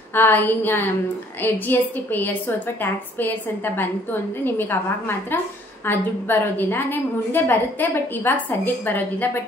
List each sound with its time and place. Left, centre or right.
0.1 s a woman's voice: left